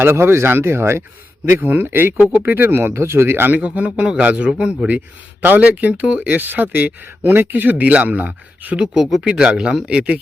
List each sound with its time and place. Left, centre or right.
0.0 s speech: right
1.5 s speech: right
3.6 s a man's voice: right